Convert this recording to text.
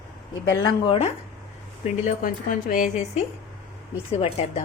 ఈ బెల్లం కూడా పిండిలో కొంచెం కొంచెం వేసేసి మిక్సీ పట్టేద్దాం.